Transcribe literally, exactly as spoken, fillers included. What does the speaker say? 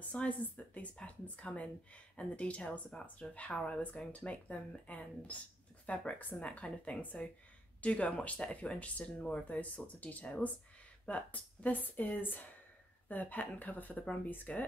Sizes that these patterns come in and the details about sort of how I was going to make them and fabrics and that kind of thing. So do go and watch that if you're interested in more of those sorts of details. But this is the pattern cover for the Brumbie skirt.